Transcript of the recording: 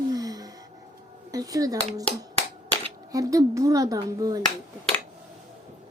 Ben şuradan vuracağım. Hem de buradan böyleydi.